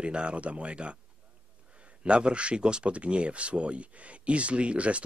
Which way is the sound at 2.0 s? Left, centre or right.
Right.